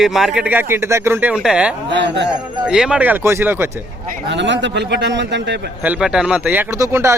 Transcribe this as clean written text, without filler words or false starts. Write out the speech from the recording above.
Market కాక ఇంటి దగ్గర ఉంటే ఉంటే ఏం అడగాలి కోసిలోకి వచ్చి? హనుమంత పెల్పట్ట హనుమంత అంటే. పెల్పేట హనుమంత. ఎక్కడ తూకుంటా?